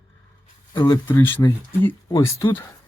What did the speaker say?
Електричний. І ось тут.